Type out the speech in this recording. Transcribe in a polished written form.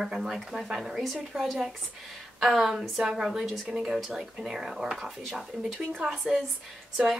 Work on like my final research projects. So I'm probably just gonna go to like Panera or a coffee shop in between classes. So I